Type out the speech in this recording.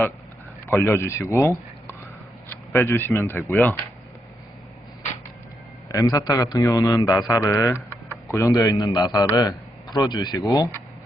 벌려주시고 빼주시면 되고요. mSATA 같은 경우는 나사를, 고정되어 있는 나사를 풀어주시고.